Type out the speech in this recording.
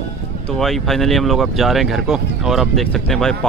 तो भाई फाइनली हम लोग अब जा रहे हैं घर को, और अब देख सकते हैं भाई।